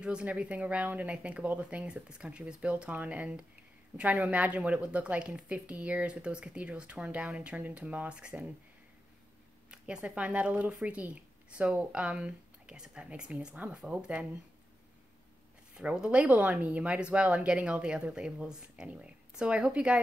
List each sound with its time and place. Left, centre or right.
0.0 s speech: centre
9.7 s speech: centre
15.7 s speech: centre